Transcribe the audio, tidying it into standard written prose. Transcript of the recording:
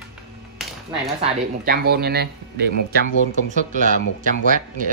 Cái này nó xài điện 100V nha anh em, điện 100V, công suất là 100W, nghĩa.